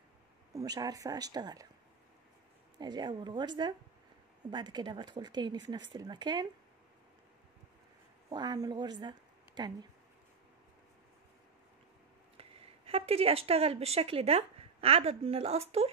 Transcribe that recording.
ومش عارفة اشتغلها. ادي أول غرزة، وبعد كده بدخل تاني في نفس المكان واعمل غرزة تانية. هبتدي اشتغل بالشكل ده عدد من الاسطر.